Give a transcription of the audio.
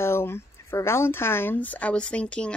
So for Valentine's, I was thinking